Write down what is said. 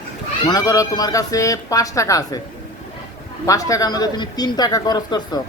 মনে করো তোমার কাছে 5 টাকা আছে, 5 টাকার মধ্যে তুমি 3 টাকা খরচ করছো।